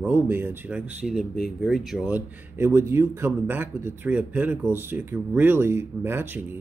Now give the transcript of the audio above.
Romance. You know, I can see them being very drawn. And with you coming back with the Three of Pentacles, you're really matching.